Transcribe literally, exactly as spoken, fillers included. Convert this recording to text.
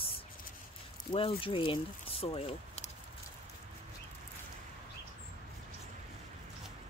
Well-drained soil.